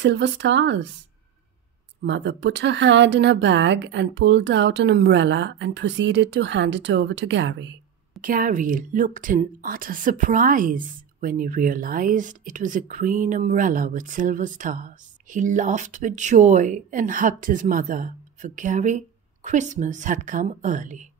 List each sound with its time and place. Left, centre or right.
0.0 s speech: right
2.0 s speech: right
8.2 s a woman's voice: right